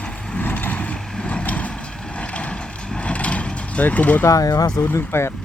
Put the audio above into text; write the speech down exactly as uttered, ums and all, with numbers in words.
ใช้คูโบต้า แอล ห้าศูนย์หนึ่งแปด